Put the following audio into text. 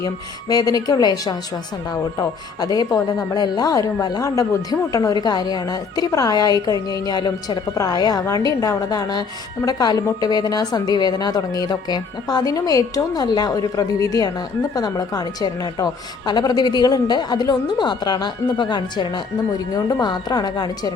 വേദനയ്ക്കും ലേശം ആശ്വാസം ഉണ്ടാവും കേട്ടോ. അതേപോലെ നമ്മളെല്ലാവരും വല്ലാണ്ട് ബുദ്ധിമുട്ടണ ഒരു കാര്യമാണ്, ഇത്തിരി പ്രായമായി കഴിഞ്ഞ് കഴിഞ്ഞാലും ചിലപ്പോൾ പ്രായമാവാണ്ടി ഉണ്ടാവുന്നതാണ് നമ്മുടെ കാൽമുട്ട് വേദന, സന്ധി വേദന തുടങ്ങിയതൊക്കെ. അപ്പോൾ അതിനും ഏറ്റവും നല്ല ഒരു പ്രതിവിധിയാണ് ഇന്നിപ്പോൾ നമ്മൾ കാണിച്ചു തരണത് കേട്ടോ. പല പ്രതിവിധികളുണ്ട്, അതിലൊന്ന് മാത്രമാണ് ഇന്നിപ്പോൾ കാണിച്ചു തരണത്. ഇന്ന് മുരിങ്ങ കൊണ്ട് മാത്രമാണ് കാണിച്ചു തരണത്.